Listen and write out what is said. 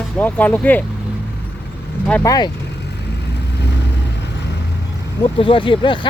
รอก่อนลูกพี่ ไปไป มุดไปทั่วทีบเลย